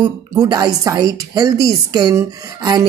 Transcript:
Good eyesight, healthy skin and